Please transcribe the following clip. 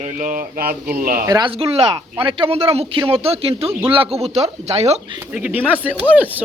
রাজগোল্লা। রাসগোল্লা অনেকটা বন্ধুরা মুখির মতো, কিন্তু গুল্লা কবুতর। যাই হোক, এটা কি ডিম আছে? ও।